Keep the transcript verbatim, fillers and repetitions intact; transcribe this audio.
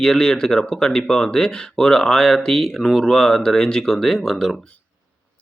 Yearly எடுத்துக்கிறப்போ கண்டிப்பாக வந்து ஒரு ஆயிரத்தி நூறுரூவா அந்த ரேஞ்சுக்கு வந்து வந்துடும்.